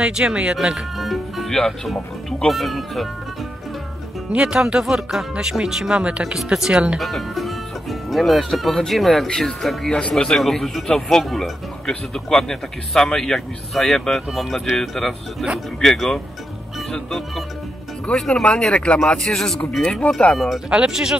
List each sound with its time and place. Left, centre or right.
0.0 s speech: right
0.9 s speech: centre
4.3 s speech: centre
4.8 s speech: centre
7.0 s speech: centre
9.9 s speech: centre
10.3 s speech: centre
18.1 s speech: centre
19.2 s speech: centre
20.3 s speech: centre
20.7 s speech: centre